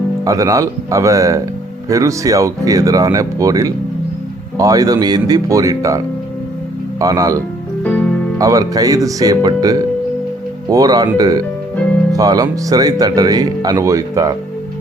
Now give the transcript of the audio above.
அதனால் அவர் பெருசியாவுக்கு எதிரான போரில் ஆயுதம் ஏந்தி போரிட்டார். ஆனால் அவர் கைது செய்யப்பட்டு ஓராண்டு காலம் சிறை தண்டனை அனுபவித்தார்.